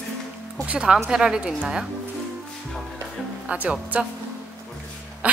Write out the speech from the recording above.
혹시 다음 페라리도 있나요? 다음 페라리요? 아직 없죠? 모르겠어요.